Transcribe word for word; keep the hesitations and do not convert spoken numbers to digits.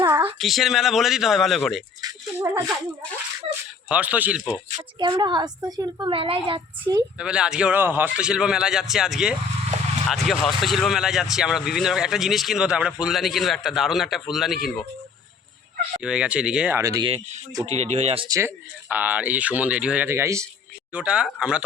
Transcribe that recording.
কিসের মেলা বলে দিতে হয় ভালো করে। মেলা জানি না। হস্তশিল্প। আজকে আমরা হস্তশিল্প মেলায় যাচ্ছি। বলে আজকে ওরা হস্তশিল্প মেলায় যাচ্ছে। আজকে আজকে হস্তশিল্প মেলায় যাচ্ছি আমরা। বিভিন্ন রকম একটা জিনিস কিনবো তো আমরা, ফুলদানি কিনবো, একটা দারুণ একটা ফুলদানি কিনবো। হয়ে গেছে এদিকে, আর এদিকে পুটি রেডি হয়ে আসছে, আর এই যে সুমন রেডি হয়ে গেছে। গাইস, ওটা আমরা।